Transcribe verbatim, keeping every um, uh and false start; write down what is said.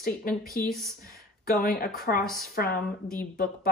Statement piece going across from the book.